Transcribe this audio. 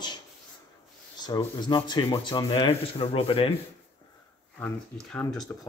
So there's not too much on there. I'm just going to rub it in, and you can just apply.